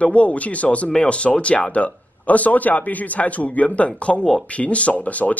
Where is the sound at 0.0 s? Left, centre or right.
Left.